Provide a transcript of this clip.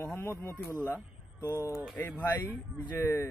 মোহাম্মদ মতিউল্লাহ। তো এই ভাই যে